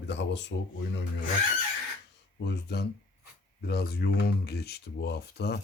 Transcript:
Bir de hava soğuk, oyun oynuyorlar. O yüzden biraz yoğun geçti bu hafta.